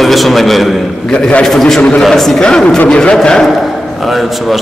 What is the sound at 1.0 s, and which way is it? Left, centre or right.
Speech, centre.